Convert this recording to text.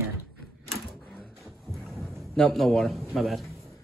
Nope, no water. My bad.